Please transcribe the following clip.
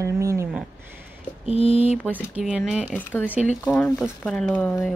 Al mínimo. Y pues aquí viene esto de silicón, pues para lo de